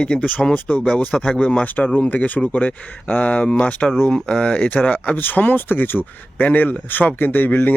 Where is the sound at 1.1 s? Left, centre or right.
Centre.